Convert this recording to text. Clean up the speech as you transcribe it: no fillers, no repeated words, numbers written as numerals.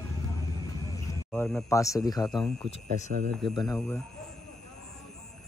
और मैं पास से दिखाता हूँ, कुछ ऐसा करके बना हुआ है।